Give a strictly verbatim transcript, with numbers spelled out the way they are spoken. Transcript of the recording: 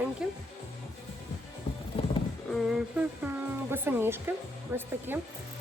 Мгм. Босоніжки ось такі.